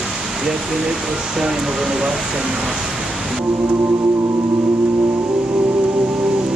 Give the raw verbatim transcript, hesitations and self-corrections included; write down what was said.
Як і ми прощаємо винуватцям нашим.